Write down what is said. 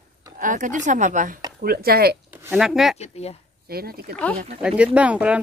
Kencur sama apa? Gula jahe. Enak nggak? Dikit ya. Jahe dikit banyak. Lanjut, Bang, pelan.